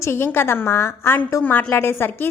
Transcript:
చెయ్యం కదమ్మా అంటూ మాట్లాడేసరికి.